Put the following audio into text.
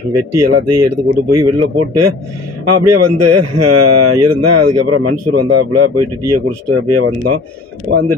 வெட்டி எல்லாத்தையும் எடுத்து கொண்டு போய் வெளில போட்டு அப்படியே வந்து இருந்தேன். அதுக்கப்புறம் மன்சூர் வந்தாப்புல போயிட்டு டீயை குடிச்சிட்டு அப்படியே வந்தோம். வந்து.